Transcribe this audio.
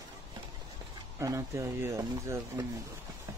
À l'intérieur, nous avons